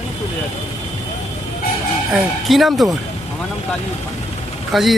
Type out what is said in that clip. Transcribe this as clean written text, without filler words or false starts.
চলে যাচ্ছে। হ্যাঁ, কী নাম তোমার? আমার নাম কাজী ইরফান। কাজী।